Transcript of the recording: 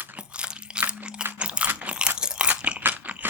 (no speech)